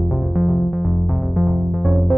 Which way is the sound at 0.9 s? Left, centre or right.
Centre.